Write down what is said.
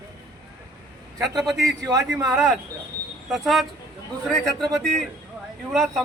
छत्रपती शिवाजी महाराज तसंच दुसरे छत्रपती युवराज.